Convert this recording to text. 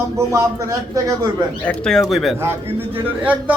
কম আপনার 1 টাকা করবেন। 1 টাকা কইবেন। হ্যাঁ, কিন্তু যেটার একদম।